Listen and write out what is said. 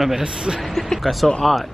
Anonymous. That's so odd.